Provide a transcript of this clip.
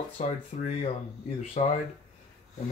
Outside 3 on either side. And